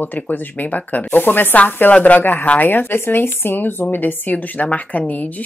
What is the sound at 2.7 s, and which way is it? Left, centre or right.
Speech, left.